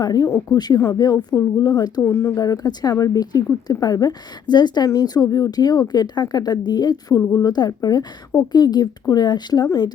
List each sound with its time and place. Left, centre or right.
0.0 s a woman's voice: left
2.0 s speech: left
2.3 s a woman's voice: left
9.6 s a woman's voice: left